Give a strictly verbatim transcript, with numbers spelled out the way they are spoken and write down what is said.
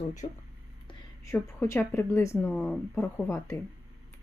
Щоб хоча б приблизно порахувати.